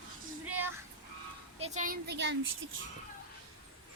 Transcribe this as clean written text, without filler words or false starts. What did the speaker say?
Biz buraya geçen yıl da gelmiştik.